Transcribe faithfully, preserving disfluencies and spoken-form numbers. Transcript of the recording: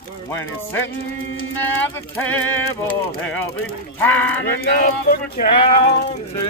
When he's sitting at the table, there'll be time enough for counting.